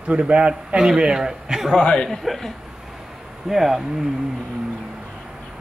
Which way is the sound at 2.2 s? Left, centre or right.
Centre.